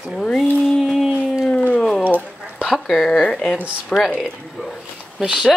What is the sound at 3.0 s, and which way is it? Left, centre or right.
A woman's voice, centre.